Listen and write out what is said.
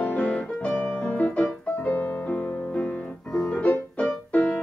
(no speech)